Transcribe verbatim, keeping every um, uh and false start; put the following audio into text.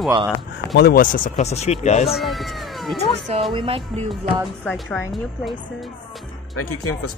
Maliwa is just across the street, guys. So we might do vlogs like trying new places. Thank you, Kim, for